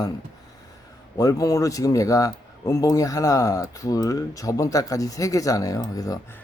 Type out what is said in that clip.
월봉으로 지금 얘가 음봉이 하나, 둘, 저번 달까지 세 개잖아요. 그래서